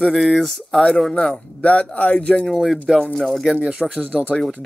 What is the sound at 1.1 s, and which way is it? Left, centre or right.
Speech, centre.